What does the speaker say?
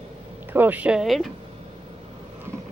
Crocheted.